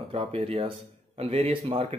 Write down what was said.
crop areas and various market.